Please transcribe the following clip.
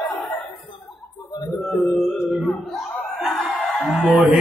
मोहे।